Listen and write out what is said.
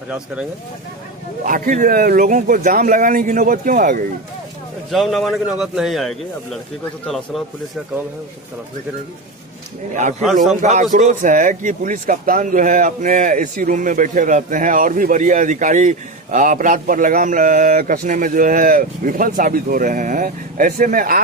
प्रयास करेंगे। आखिर लोगों को जाम लगाने की नौबत क्यों आ गई? जाम लगाने की नौबत नहीं आएगी। अब लड़की को तो तलाशना पुलिस का काम है, वो तो तलाश करेगी। आखिर लोगों का आक्रोश है कि पुलिस कप्तान जो है अपने एसी रूम में बैठे रहते हैं और भी वरीय अधिकारी अपराध पर लगाम कसने में जो है विफल साबित हो रहे हैं। ऐसे में आप।